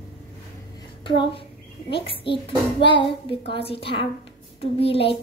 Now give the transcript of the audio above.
Mix it well because it have to be like